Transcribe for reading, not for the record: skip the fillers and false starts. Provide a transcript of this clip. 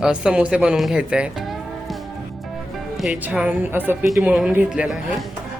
समोसे बनवून घ्यायचे आहेत. हे छान असं पीठ मळून घेतलेलं आहे.